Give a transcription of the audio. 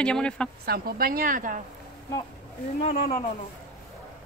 Vediamo che fa. Sta un po' bagnata. No, no, no, no, no, no.